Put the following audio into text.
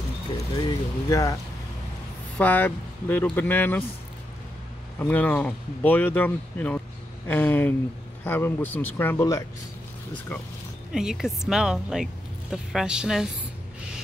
Okay, there you go. We got 5 little bananas. I'm gonna boil them, and have them with some scrambled eggs. Let's go. And you could smell like the freshness.